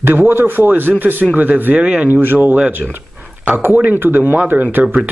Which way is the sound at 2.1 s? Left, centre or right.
Right.